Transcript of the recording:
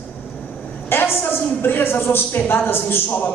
Essas empresas hospedadas em solo